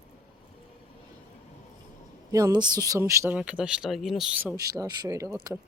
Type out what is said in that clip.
Yalnız susamışlar arkadaşlar. Yine susamışlar. Şöyle bakın.